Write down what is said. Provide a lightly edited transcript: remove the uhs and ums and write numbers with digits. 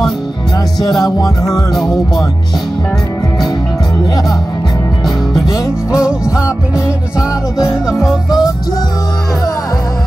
And I said I want her and a whole bunch. Yeah. The dance floor's hopping and it's hotter than the 4th of July.